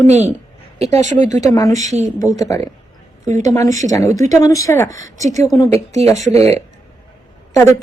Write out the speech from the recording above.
নেই, এটা আসলে ওই দুইটা মানুষই বলতে পারে, ওই দুইটা মানুষই জানে। ওই দুইটা মানুষ ছাড়া তৃতীয় কোনো ব্যক্তি আসলে তাদের।